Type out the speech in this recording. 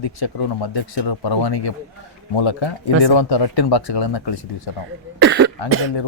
ಅಧೀಕ್ಷಕರು, ನಮ್ಮ ಅಧ್ಯಕ್ಷರ ಪರವಾನಗಿ ಮೂಲಕ ಇಲ್ಲಿರುವಂಥ ರಟ್ಟಿನ ಬಾಕ್ಸ್ಗಳನ್ನು ಕಳಿಸಿದ್ವಿ ಸರ್ ನಾವು. ಅಂಗಡಿಯಲ್ಲಿರುವ.